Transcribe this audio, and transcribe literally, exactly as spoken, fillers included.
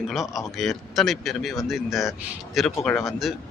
அவங்க எத்தனை பேருமே வந்து இந்த திருப்புகழை வந்து.